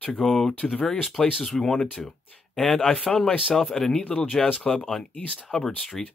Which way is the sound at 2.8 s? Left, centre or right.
Left.